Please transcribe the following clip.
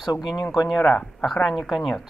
Apsaugininko nėra. Охранника нет.